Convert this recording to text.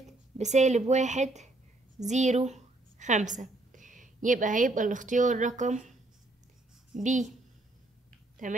بسالب 1 0 5، يبقى هيبقى الاختيار رقم B. تمام.